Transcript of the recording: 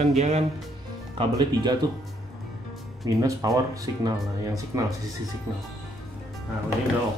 Kan dia kan kabelnya 3 tuh, minus, power, signal. Nah, yang signal, sisi signal. Nah, ini udah.